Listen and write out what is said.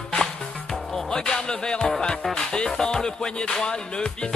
On regarde le verre en face, on détend le poignet droit, le biceps.